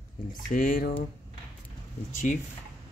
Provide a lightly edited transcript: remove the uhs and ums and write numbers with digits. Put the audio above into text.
El 0, el shift.